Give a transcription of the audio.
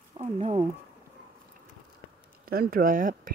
Oh no. Don't dry up.